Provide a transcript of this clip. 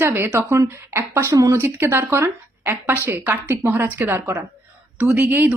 যাবে তখন এক পাশে মনোজিৎকে দাঁড় করান, এক পাশে কার্তিক মহারাজকে দাঁড় করান, দুদিকেই।